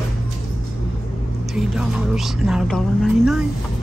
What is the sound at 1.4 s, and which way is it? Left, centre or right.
A woman's voice, centre.